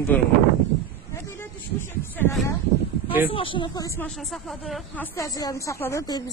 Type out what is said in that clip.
Durmur. Nə belə düşmüşük küçələrə. Hansı maşını, polis maşını saxladı, hansı təcili yardım saxladı, deyir.